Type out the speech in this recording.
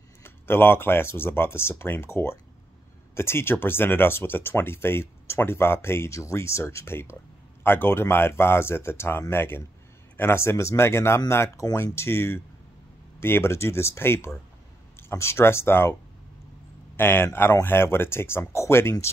The law class was about the Supreme Court. The teacher presented us with a 25-page research paper. I go to my advisor at the time, Megan, and I said, Miss Megan, I'm not going to be able to do this paper. I'm stressed out and I don't have what it takes. I'm quitting.